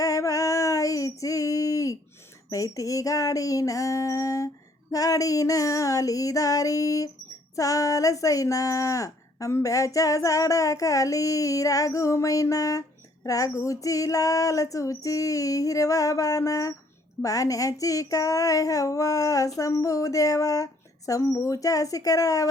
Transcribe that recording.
बाईची बैती गाडीनं गाडीनं आली दारी. चाल सैना आंब्याच्या झाडाखाली राघू मैना, राघूची लाल चुची हिरवा बाणा, बाण्याची काय हवा शंभू देवा, शंभूच्या शिखरावर.